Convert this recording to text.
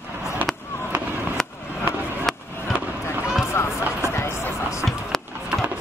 じゃあ今日はさ、それ期待してさ。